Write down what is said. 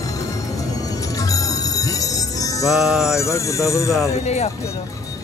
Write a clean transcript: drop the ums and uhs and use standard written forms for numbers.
Vay bak bu double da aldık. Öyle yapıyorum.